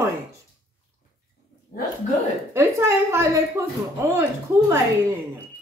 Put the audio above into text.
Orange. That's good. It tastes like they put some orange Kool-Aid in it.